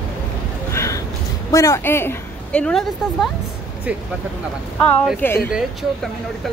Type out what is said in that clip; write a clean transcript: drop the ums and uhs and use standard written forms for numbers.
Bueno, ¿en una de estas vans? Sí, va a ser una van. Ah, ok. De hecho, también ahorita.